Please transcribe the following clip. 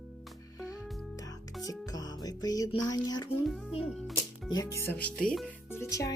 Так, цікаве поєднання рун. Ну, як і завжди, звичайно.